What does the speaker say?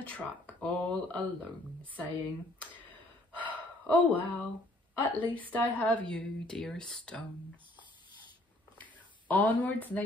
Track all alone, saying, "Oh well, at least I have you, dear stone." Onwards they